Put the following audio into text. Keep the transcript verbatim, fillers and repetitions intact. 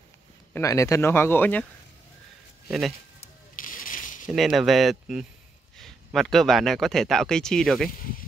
Cái loại này thân nó hóa gỗ nhá. Đây này. Thế nên là về mặt cơ bản là có thể tạo cây chi được ấy.